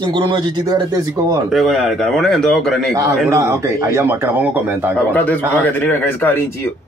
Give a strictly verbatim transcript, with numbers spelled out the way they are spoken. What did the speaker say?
Chinguru no chichigarete isiko bono. Tekonyarekana bono egento ogokora neke. Ah, bura, okay, aria makara bongo komenta. Avocado supermarket nire ngai sukari nchiyo.